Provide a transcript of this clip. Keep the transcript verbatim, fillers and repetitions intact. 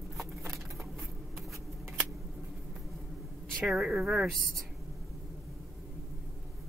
Chariot reversed.